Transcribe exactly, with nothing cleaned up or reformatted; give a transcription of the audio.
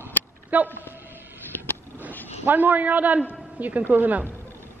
Go. One more and you're all done. You can cool him out.